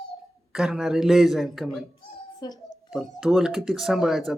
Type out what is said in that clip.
करणारे लय जण कमेंट, पण तोल किती सांभाळायचा.